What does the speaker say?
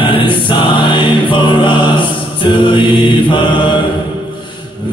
And it's time for us to leave her.